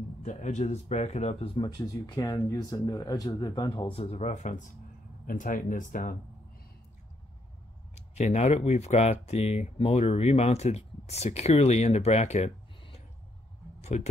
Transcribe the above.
The edge of this bracket up as much as you can using the edge of the vent holes as a reference, and tighten this down. Okay, now that we've got the motor remounted securely in the bracket, put